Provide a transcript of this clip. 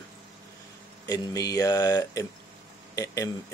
In me.